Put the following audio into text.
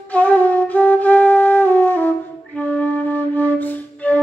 (no speech)